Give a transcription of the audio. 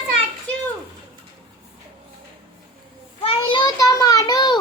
સાચું. પહેલું તો મોઢું.